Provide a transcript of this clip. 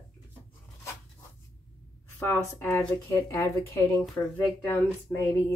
False advocate, advocating for victims, maybe.